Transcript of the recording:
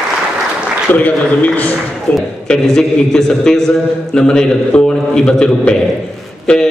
Muito obrigado, meus amigos. Quer dizer que tinha que ter certeza na maneira de pôr e bater o pé.